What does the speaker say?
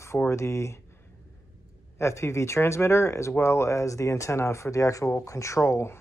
For the FPV transmitter, as well as the antenna for the actual control.